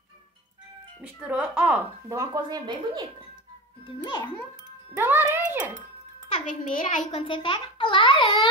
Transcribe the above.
Misturou, ó, deu uma cozinha bem bonita. Deu mesmo? Deu laranja. Tá vermelha, aí quando você pega, laranja.